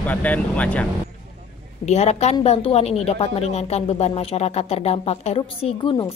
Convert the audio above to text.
Kabupaten Lumajang. Diharapkan bantuan ini dapat meringankan beban masyarakat terdampak erupsi Gunung.